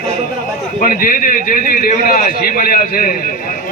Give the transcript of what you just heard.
પણ જે જે જે જે દેવના સી મળ્યા છે.